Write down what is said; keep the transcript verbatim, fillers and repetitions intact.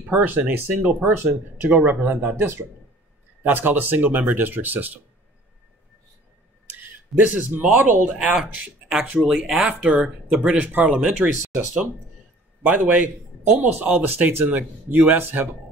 person, a single person, to go represent that district. That's called a single member district system. This is modeled act- actually after the British parliamentary system. By the way, almost all the states in the U S have